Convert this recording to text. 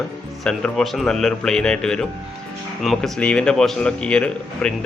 Centre portion നല്ലൊരു plain ആയിട്ട് വരും. നമുക്ക് സ്ലീവിന്റെ പോർഷനിലൊക്കെ ഈ ഒരു പ്രിന്റ്.